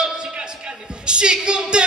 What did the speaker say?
Si calmi, professore. Si contento.